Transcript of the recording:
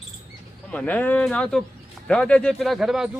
મને ના તો જવા દેજે પેલા ઘર બાજુ.